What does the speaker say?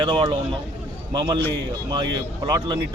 పేదవాళ్ళు ఉన్నాం. మమ్మల్ని మా ఈ ప్లాట్లన్నీ.